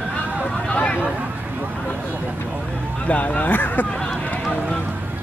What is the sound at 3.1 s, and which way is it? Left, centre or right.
Speech, left.